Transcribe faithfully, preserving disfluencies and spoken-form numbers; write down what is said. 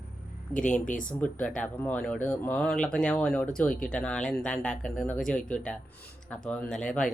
Green പീസും പുട്ടും കേട്ടോ. അപ്പോൾ മോനോട്, മോൻ ഉള്ളപ്പോൾ ഞാൻ മോനോട് ചോദിക്കൂട്ടാ, നാളെ എന്താ ഉണ്ടാക്കേണ്ടതെന്നൊക്കെ ചോദിക്കൂട്ടാ. അപ്പോൾ ഇന്നലെ.